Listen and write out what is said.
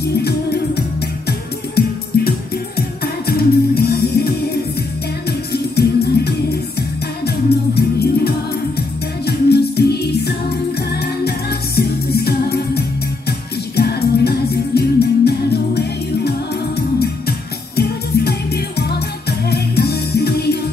You do. I don't know what it is that makes me feel like this. I don't know who you are, but you must be some kind of superstar. 'Cause you got all eyes on you no matter where you are. You just make me wanna play. I like the way you.